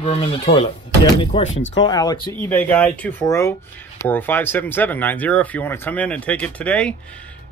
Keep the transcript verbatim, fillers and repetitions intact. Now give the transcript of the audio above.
Room in the toilet. If you have any questions, call Alex, the eBay guy, two four oh, four oh five, seven seven nine zero. If you want to come in and take it today.